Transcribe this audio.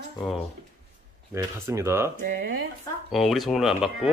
네, 받습니다. 네. 우리 종우는 안 받고.